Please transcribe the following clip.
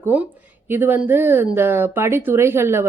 இது வந்து இந்த படித்துறைகளில்.